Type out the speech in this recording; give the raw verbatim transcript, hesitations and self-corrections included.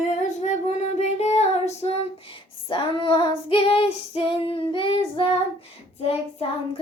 Ve bunu biliyorsun. Sen vazgeçtin bizden, tek sen.